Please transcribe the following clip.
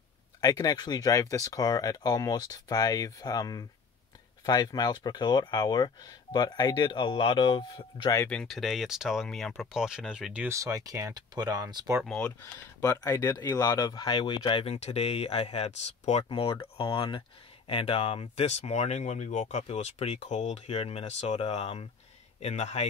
I can actually drive this car at almost 5 miles per kilowatt hour, but I did a lot of driving today. It's telling me propulsion is reduced, so I can't put on sport mode. But I did a lot of highway driving today. I had sport mode on, and this morning when we woke up, it was pretty cold here in Minnesota, in the high